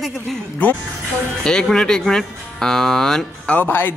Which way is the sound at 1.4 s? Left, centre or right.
Centre.